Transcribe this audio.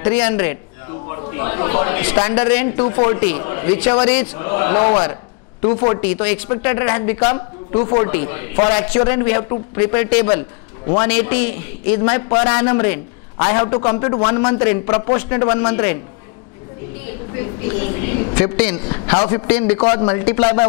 300. Standard rent 240, whichever is lower, 240. So expected rent has become 240. For actual rent we have to prepare table. 180 is my per annum rent. I have to compute 1 month rent, proportionate 1 month rent. 15. How 15? Because multiply by